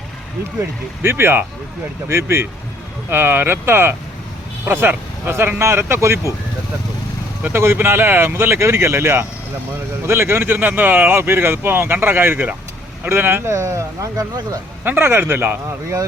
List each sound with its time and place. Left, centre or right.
1.1 s speech: right
2.0 s speech: right
7.4 s speech: right
14.8 s speech: right